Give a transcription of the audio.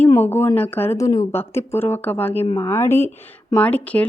ಈ ಮಗುವನ್ನು ಕರೆದು ನೀವು ಭಕ್ತಿಪೂರ್ವಕವಾಗಿ ಮಾಡಿ ಮಾಡಿ.